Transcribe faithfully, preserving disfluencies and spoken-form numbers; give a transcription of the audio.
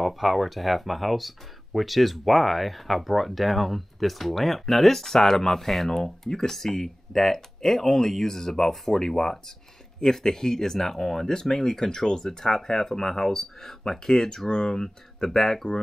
Power to half my house, which is why I brought down this lamp. Now this side of my panel, you can see that it only uses about forty watts if the heat is not on. This mainly controls the top half of my house, my kids' room, the back room.